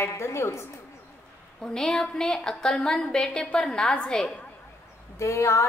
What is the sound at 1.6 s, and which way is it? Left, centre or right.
A woman's voice, centre.